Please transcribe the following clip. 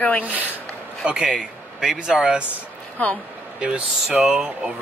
Going. Okay, Babies R Us. Home. It was so over.